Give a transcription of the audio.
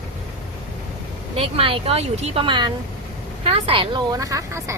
เลขไมล์ก็อยู่ที่ประมาณ 500,000 โลนะคะ